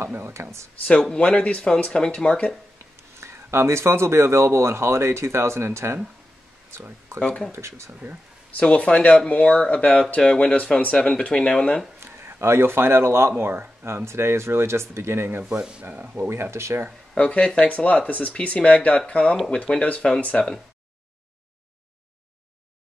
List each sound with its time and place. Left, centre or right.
0.1 s speech: right
1.2 s speech: centre
3.2 s speech: right
7.2 s speech: centre
7.5 s speech: right
8.5 s speech: left
10.2 s speech: centre
10.5 s speech: left
12.0 s speech: right
15.4 s speech: centre
16.2 s speech: right
17.2 s speech: left
19.3 s speech: centre
19.8 s speech: centre